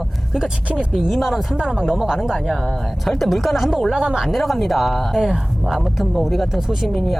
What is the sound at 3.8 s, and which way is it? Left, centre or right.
Speech, centre.